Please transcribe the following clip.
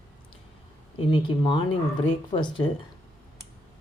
இன்றைக்கி morning breakfast.